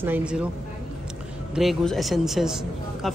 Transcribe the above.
90, Grey Goose essences. काफ़ी।